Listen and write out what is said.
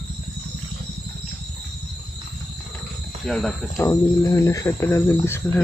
শিয়াল ডাকতেছে। আউযুবিল্লাহি মিনাশ শাইতানির রাজিম, বিসমিল্লাহির।